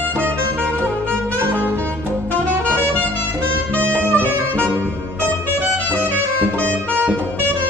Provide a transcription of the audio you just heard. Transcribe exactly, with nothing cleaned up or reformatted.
(no speech)